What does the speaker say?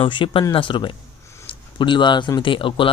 950 रुपये. पुढील बाजार समिती अकोला.